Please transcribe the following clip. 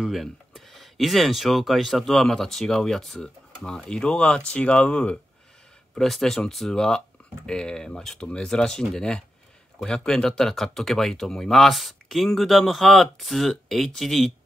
円。以前紹介したとはまた違うやつ。まあ、色が違うプレイステーション2は、まあちょっと珍しいんでね。500円だったら買っとけばいいと思います。キングダムハーツ HD。